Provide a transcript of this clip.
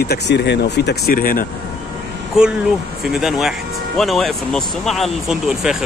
تكسير هنا وفي تكسير هنا، كله في ميدان واحد، وأنا واقف في النص مع الفندق الفاخر.